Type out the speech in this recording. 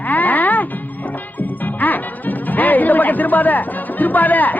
ஆ? ஆ. ஏய், இந்த பக்கம் திரும்பாத, திரும்பாத.